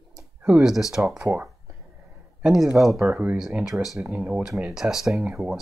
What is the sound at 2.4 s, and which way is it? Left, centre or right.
Speech, centre.